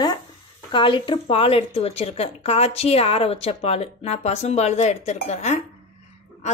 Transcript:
1/4 litre பால் எடுத்து வச்சுருக்கேன். காய்ச்சி ஆற வச்ச பால். நான் பசும்பால் தான் எடுத்துருக்கிறேன்.